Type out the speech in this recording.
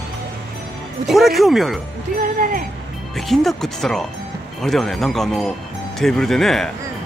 これ興味ある。お手軽だね。北京ダックって言ったらあれだよね、なんかテーブルでね。